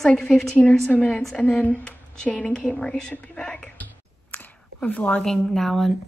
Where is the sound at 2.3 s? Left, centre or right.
Centre.